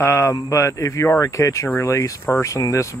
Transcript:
But if you are a catch and release person, this